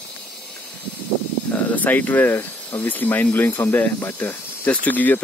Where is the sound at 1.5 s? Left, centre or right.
Left.